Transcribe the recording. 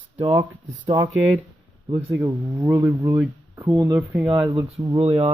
The Stockade. It looks like a really, really cool Nerf gun, guys. It looks really awesome.